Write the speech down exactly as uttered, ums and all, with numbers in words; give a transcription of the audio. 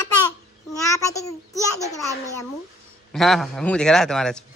पे यहाँ पे देखो क्या दिख रहा है मेरा मुंह। हाँ मुंह दिख रहा है तुम्हारा इसमें।